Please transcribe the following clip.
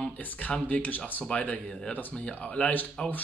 Es kann wirklich auch so weitergehen, ja, dass man hier leicht